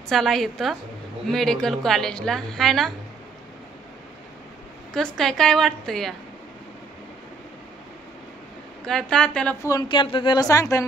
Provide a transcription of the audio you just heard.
चला इथं मेडिकल कॉलेजला हाय ना. कस काय काय वाटतं या? काय तात्याला फोन केला तर त्याला सांगता.